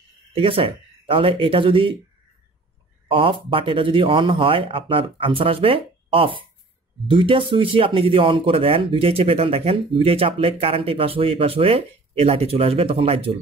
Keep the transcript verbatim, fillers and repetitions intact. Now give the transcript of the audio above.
ঠিক আছে? তাহলে এটা যদি অফ বাট এটা যদি অন হয়, আপনার আনসার আসবে অফ। দুইটা সুইচই আপনি যদি অন করে দেন, দুইটাই চেপে দেন, দেখেন দুইটাই চাপলে কারেন্ট এই পাশ হয়ে এই পাশ হয়ে এই লাইটে চলে আসবে, তখন লাইট জ্বলবে।